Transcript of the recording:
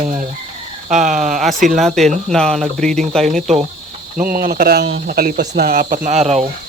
Asil natin na nag-breeding tayo nito nung mga nakaraang nakalipas na 4 na araw.